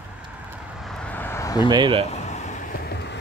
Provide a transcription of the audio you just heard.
We made it.